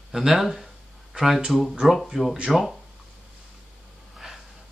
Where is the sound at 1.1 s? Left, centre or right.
Centre.